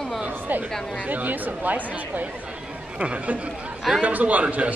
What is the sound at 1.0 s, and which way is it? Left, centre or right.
A man's voice, right.